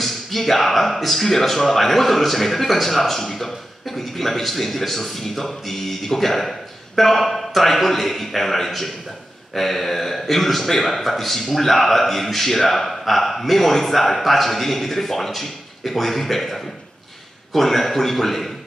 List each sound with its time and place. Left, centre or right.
0.0 s speech: centre